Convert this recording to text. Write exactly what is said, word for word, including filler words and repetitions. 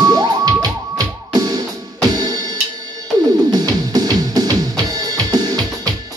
(no speech)